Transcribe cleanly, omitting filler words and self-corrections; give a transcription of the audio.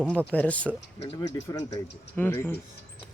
ரொம்ப பெருசு. ரெண்டுமே different type varieties.